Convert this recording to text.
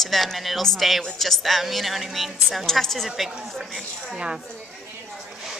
To them and it'll stay with just them, you know what I mean? So trust is a big one for me. Yeah.